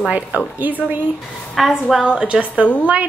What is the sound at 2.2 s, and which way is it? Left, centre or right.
Speech, right.